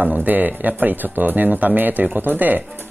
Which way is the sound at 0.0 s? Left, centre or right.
Right.